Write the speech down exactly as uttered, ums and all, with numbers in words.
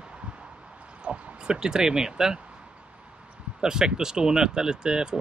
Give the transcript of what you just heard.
Ja, fyrtiotre meter. Perfekt att stå och nöta lite.